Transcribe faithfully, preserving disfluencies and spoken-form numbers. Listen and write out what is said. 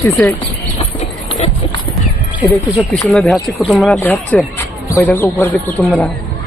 এই দেখতেছো কি সুন্দর দেখাচ্ছে কুতুব মিনার দেখাচ্ছে, ওই দেখো উপরে কুতুব মিনার।